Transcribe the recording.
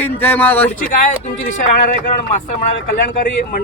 जय महाराष्ट्र. पुढची काय तुमची दिशा राहणार आहे? कारण मास्तर म्हणाले कल्याणकारी.